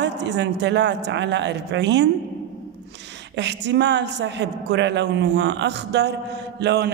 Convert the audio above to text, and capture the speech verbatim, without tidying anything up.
إذا ثلاثة على أربعين. احتمال سحب كرة لونها أخضر، لون.